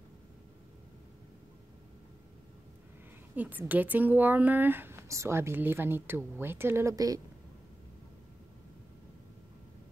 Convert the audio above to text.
It's getting warmer, so I believe I need to wait a little bit.